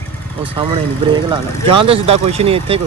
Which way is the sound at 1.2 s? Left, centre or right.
Centre.